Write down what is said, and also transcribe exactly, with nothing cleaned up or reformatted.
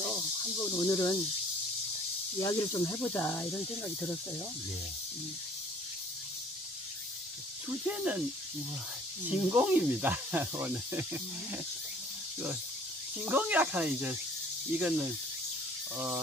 한번 오늘은 이야기를 좀 해보자 이런 생각이 들었어요. 예. 음. 주제는 뭐 진공입니다. 오늘. 그 진공이라 하면 이제 이거는 어.